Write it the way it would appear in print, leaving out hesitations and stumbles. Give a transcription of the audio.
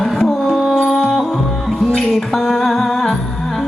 โอ้พี่ป้า